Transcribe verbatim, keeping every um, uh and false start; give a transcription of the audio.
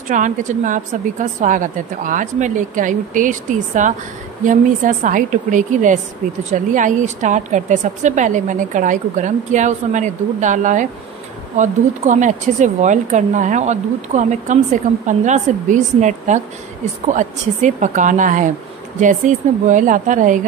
Chauhan kitchen में आप सभी का स्वागत है। तो आज मैं लेके आई हूँ टेस्टी सा यम्मी सा शाही टुकड़े की रेसिपी। तो चलिए आइए स्टार्ट करते हैं। सबसे पहले मैंने कढ़ाई को गर्म किया है, उसमें मैंने दूध डाला है और दूध को हमें अच्छे से बॉयल करना है और दूध को हमें कम से कम पंद्रह से बीस मिनट तक इसको अच्छे से पकाना है। जैसे इसमें बॉयल आता रहेगा।